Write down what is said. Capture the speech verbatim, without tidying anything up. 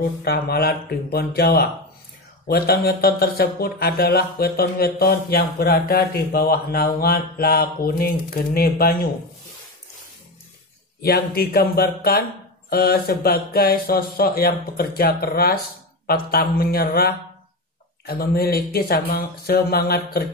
Ramalan Primbon Jawa. Weton-weton tersebut adalah weton-weton yang berada di bawah naungan Lakuning Geni Banyu, yang digambarkan eh, sebagai sosok yang bekerja keras, pantang menyerah, memiliki semangat kerja.